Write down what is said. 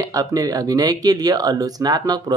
अपने अभिनय के लिए आलोचनात्मक।